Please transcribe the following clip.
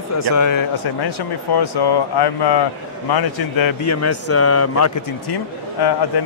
As I mentioned before, so I'm managing the BMS marketing team at.